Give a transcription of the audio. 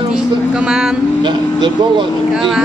Kom aan. Ja, de bollen. Kom aan.